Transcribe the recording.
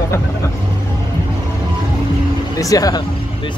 Di siya.